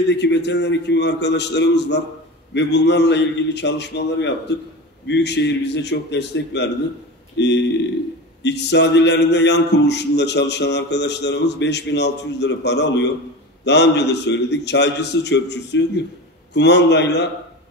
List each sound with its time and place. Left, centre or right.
0.1 s a man's voice: left